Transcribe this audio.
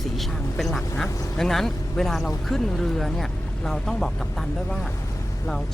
สีชังเป็นหลักนะ ดังนั้นเวลาเราขึ้นเรือเนี่ยเราต้องบอกกัปตันด้วยว่า เรา